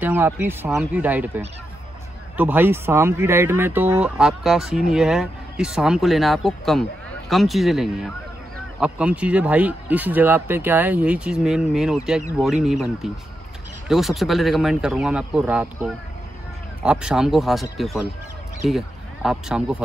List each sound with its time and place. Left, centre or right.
0.0 s speech: centre